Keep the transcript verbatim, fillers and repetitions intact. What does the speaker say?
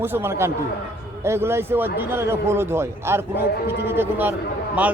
মুসলমান কান্ট্রি। এগুলো হচ্ছে অরিজিনাল, এটা হলুদ হয়। আর কোনো পৃথিবীতে কোনো আর মাল।